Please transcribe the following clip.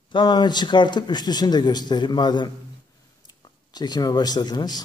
Tamamen çıkartıp üçlüsünü de göstereyim madem çekime başladınız.